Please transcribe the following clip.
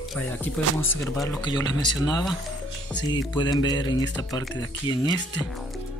Vaya, aquí podemos observar lo que yo les mencionaba. Sí, pueden ver en esta parte de aquí, en este.